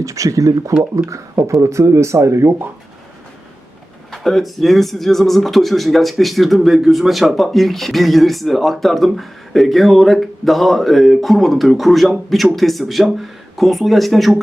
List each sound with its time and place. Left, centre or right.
0.0 s speech: right
4.1 s speech: centre